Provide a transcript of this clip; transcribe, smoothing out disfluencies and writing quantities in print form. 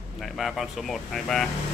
Đấy, ba con số 1, 2, 3.